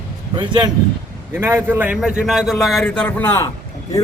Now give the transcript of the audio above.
President Inayatullah, MH Inayatullah గారి తరఫున.